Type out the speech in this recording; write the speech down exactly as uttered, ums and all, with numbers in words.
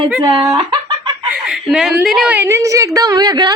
नंदिनी वहिनींशी एकदम वेगळा.